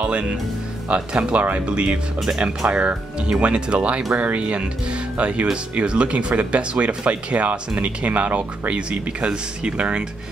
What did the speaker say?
Fallen Templar, I believe, of the Empire. And he went into the library and he was looking for the best way to fight chaos, and then he came out all crazy because he learned